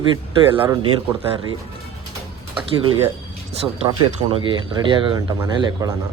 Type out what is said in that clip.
ಬಿಟ್ಟು ಎಲ್ಲರೂ ನೀರು ಕೊಡ್ತಾಯಿರ್ರಿ ಹಕ್ಕಿಗಳಿಗೆ. ಸೊ ಟ್ರಾಫಿ ಎತ್ಕೊಂಡೋಗಿ ರೆಡಿ ಆಗೋ ಗಂಟ ಮನೇಲಿ ಎಕ್ಕೊಳ್ಳೋಣ.